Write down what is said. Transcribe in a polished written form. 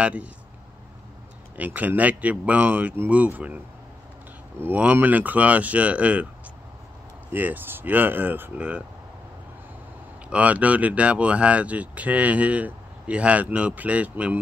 Bodies and connected bones moving, roaming across your earth. Yes, your earth, Lord. Although the devil has his kin here, he has no placement.